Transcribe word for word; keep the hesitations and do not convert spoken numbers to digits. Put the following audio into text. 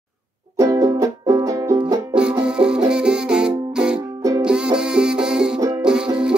(no speech)